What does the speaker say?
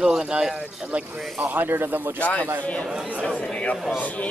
Middle of the night, and like 100 of them will just come out of nowhere.